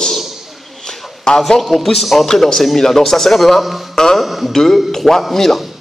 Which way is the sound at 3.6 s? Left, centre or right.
Centre.